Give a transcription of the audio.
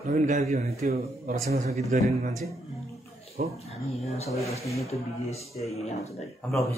नवीन कार्की भने त्यो रचना सङ्गीत गर्ने मान्छे हो। हामी यहाँ सबै बस्ने नै त्यो विदेश यहीँ आउँछ दाइ। हाम्रो अफिस।